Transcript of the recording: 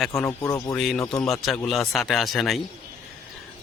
এখনো পুরোপুরি নতুন বাচ্চাগুলা সাটে আসে নাই।